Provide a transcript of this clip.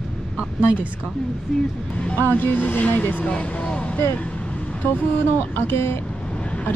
あ、ないですか？あ、牛汁じゃないですか。で、豆腐の揚げあ。